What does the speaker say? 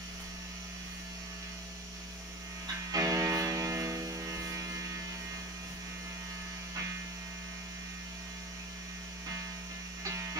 (no speech)